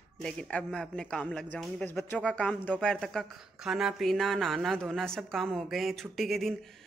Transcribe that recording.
लेकिन अब मैं अपने काम लग जाऊंगी। बस बच्चों का काम दोपहर तक का खाना पीना नहाना धोना सब काम हो गए हैं। छुट्टी के दिन।